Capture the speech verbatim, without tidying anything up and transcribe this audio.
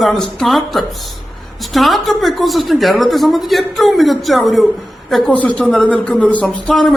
Startups. Startup ecosystem കേരളത്തെ സംബന്ധിച്ച് ഏറ്റവും മികച്ച ഒരു എക്കോസിസ്റ്റം നിലനിൽക്കുന്ന ഒരു സംസ്ഥാനം.